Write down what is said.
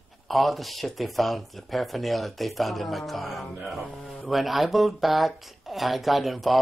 All the shit they found, the paraphernalia that they found in my car. Oh, no. When I moved back, I got involved.